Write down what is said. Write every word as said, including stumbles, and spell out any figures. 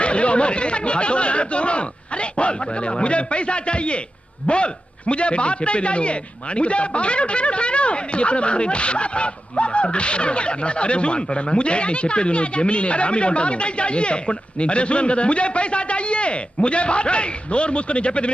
ఇదిగో అమ్మో. बोल, मुझे पैसा चाहिए, बोल, मुझे बात नहीं चाहिए, मुझे बात ठहरो ठहरो ठहरो। చెప్పినా వినరేంటి? వీళ్ళు ఎక్కడ దొరుకుతారు? अरे सुन, मुझे నేను చెప్పేది విను. జెమిని నేను హామీగా अरे मुझे बात ఉంటాను. नहीं चाहिए। నేను తప్పకుండా నేను చెప్తున్నాను अरे सुन, కదా. मुझे पैसा चाहिए, मुझे बात नहीं। నోరు మూసుకొని నేను చెప్పేది.